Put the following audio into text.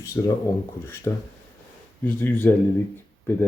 3 lira 10 kuruşta. %150'lik bedel.